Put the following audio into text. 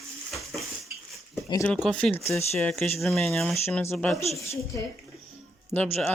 I tylko filtry się jakieś wymienia. Musimy zobaczyć. Dobrze.